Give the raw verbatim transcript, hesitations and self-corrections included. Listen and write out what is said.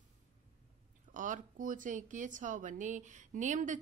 अर्को चाहिँ के छ भने, name the.